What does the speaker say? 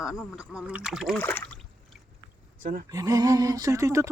Ano, madakma mo. Oo. Sana. Yan, yan, yan, yan. Ito, ito, ito.